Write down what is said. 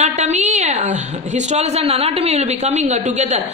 Anatomy, histology and anatomy will be coming together.